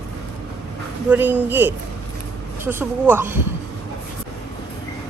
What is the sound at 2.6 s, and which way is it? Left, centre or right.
Speech, centre.